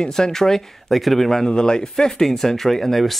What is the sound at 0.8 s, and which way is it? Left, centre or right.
Speech, centre.